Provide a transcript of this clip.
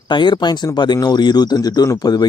Tyre பாயிண்ட்ஸ்னு பார்த்தீங்கன்னா ஒரு 25 to 30.